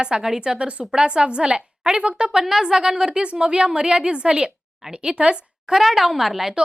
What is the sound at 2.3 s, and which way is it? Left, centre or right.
A woman's voice, centre.